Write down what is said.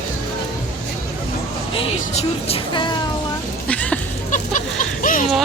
Чурчхела.